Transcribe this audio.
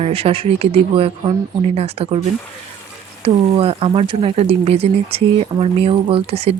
শাশুড়িকে দিব এখন, উনি নাস্তা করবেন। তো আমার জন্য একটা ডিম ভেজে নিচ্ছি। আমার মেয়েও বলতেছে।